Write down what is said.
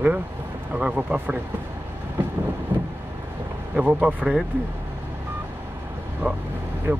Agora eu vou pra frente. Eu vou pra frente. Ó, eu